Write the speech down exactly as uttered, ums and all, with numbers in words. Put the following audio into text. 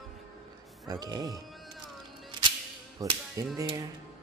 Okay, put in there.